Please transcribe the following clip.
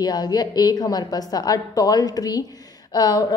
आ गया, एक हमारे पास था a tall tree.